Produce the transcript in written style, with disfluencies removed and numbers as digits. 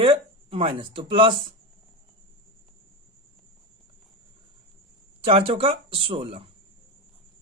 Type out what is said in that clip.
Minus तो plus 4 चौका 16।